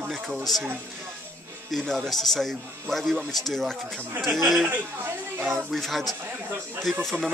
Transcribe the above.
Nichols, who emailed us to say, whatever you want me to do, I can come and do. We've had people from